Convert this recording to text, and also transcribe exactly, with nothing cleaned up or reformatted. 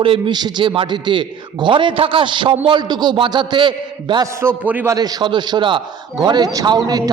মিশেছে মাটিতে। ঘরে থাকা সম্বলটুকু বাঁচাতে ব্যস্ত পরিবারের সদস্যরা। ঘরের ছাউনি।